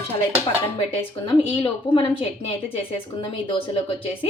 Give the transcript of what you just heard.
నిమిషాలు అయితే పక్కన పెట్టేసుకుందాం. ఈ లోపు మనం చట్నీ అయితే చేసేసుకుందాం. ఈ దోశలోకి వచ్చేసి.